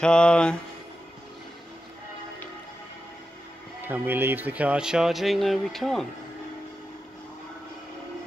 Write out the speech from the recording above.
Car. Can we leave the car charging? No, we can't.